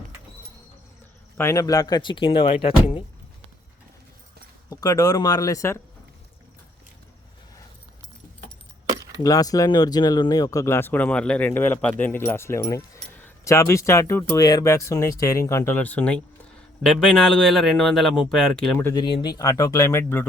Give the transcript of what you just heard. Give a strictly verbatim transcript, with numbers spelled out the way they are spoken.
పైన బ్లాక్ వచ్చి కింద వైట్ వచ్చింది. ఒక్క డోర్ మారలేదు సార్. గ్లాసులన్నీ ఒరిజినల్ ఉన్నాయి, ఒక్క గ్లాస్ కూడా మారలే. రెండు వేల పద్దెనిమిది గ్లాసులే ఉన్నాయి. చాబీ start, two air bags ఉన్నాయి, స్టీరింగ్ కంట్రోలర్స్ ఉన్నాయి. డెబ్బై నాలుగు వేల రెండు వందల ముప్పై ఆరు కిలోమీటర్ తిరిగింది. Auto climate, Bluetooth.